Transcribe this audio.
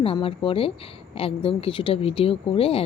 নামার পরে একদম কিছুটা ভিডিও করে।